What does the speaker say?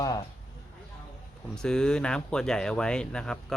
ผมซื้อน้ำขวดใหญ่เอาไว้นะครับ